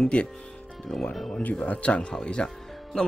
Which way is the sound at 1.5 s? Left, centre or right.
Left.